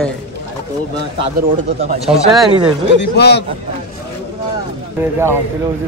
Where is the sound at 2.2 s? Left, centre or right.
Centre.